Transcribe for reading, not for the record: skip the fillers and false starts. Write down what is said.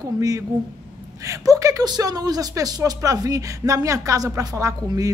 Comigo? Por que que o Senhor não usa as pessoas para vir na minha casa para falar comigo?